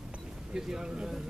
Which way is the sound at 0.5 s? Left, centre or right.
Centre.